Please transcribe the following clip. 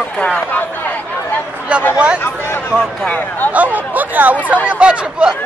Book out. You have a what? A book out. Oh, a book out. Well, tell me about your book.